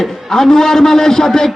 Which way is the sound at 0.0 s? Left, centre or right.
Centre.